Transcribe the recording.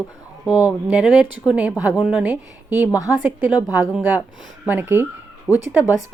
నెరవేర్చుకునే భాగంలోనే ఈ మహాశక్తిలో భాగంగా మనకి ఉచిత బస్.